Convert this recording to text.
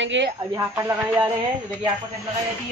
अभी half cut लगाने जा रहे हैं। तो देखिए हाफ कट कैसे लगाई जाती है।